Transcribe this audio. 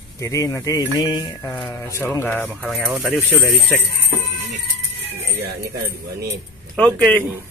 Jadi nanti ini insya Allah nggak menghalangi apa. Tadi sudah dicek. Ya, ini kan ada dua nih. Oke.